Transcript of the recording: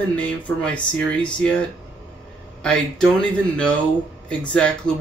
A name for my series yet. I don't even know exactly.